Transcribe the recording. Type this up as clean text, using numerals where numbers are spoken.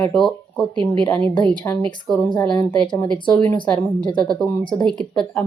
Tomato, कोथिंबीर आणि दही छान मिक्स करून झाल्यानंतर याच्यामध्ये चवीनुसार, म्हणजेच आता तुमचं दही कितपत.